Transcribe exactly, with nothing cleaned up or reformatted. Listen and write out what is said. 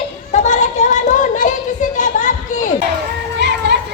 તમારે કહેવાનું, નહીં કિસી કે બાપ કી.